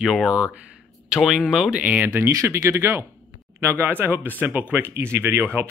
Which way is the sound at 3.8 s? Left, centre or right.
Right.